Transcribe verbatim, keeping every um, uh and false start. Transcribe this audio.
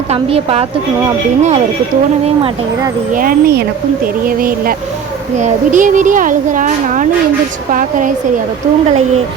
தம்பியை பார்த்துக்கணும் அப்படின்னு அவருக்கு தோணவே மாட்டேங்குது. அது ஏன்னு எனக்கும் தெரியவே இல்லை. விடிய விடிய அழுகிறான். நானும் எந்திரிச்சு பார்க்குறேன், சரி அவள் தூங்கலையே.